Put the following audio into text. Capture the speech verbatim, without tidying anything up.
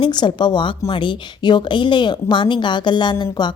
ಸ್ವಲ್ಪ ವಾಕ್ ಮಾಡಿ, ಯೋಗ. ಇಲ್ಲ, ಮಾರ್ನಿಂಗ್ ಆಗಲ್ಲ ನನಗೆ ವಾಕ್.